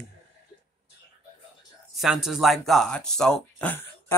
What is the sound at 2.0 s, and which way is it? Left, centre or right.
Speech, centre.